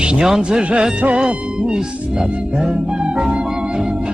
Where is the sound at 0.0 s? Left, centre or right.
Centre.